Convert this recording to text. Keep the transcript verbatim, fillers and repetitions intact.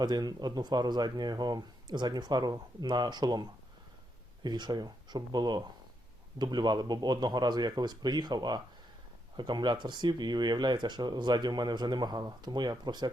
Один, одну фару заднього, задню фару на шолом вішаю, щоб було дублювали. Бо одного разу я колись приїхав, а акумулятор сів, і виявляється, що ззаді в мене вже не мигало. Тому я про всяк.